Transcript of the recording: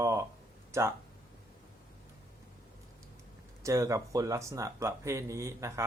จะ เจอกับคนลักษณะประเภทนี้นะครับ